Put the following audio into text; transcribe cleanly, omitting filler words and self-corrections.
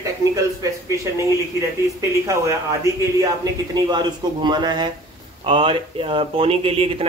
Technical specification नहीं लिखी रहती, इस पे लिखा हुआ है आधी के लिए आपने कितनी बार उसको घुमाना है और पौनी के लिए कितना।